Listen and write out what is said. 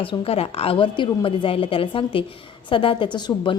करा. वरती रूममध्ये जायला त्याला सांगते. सदा त्याचं सूप.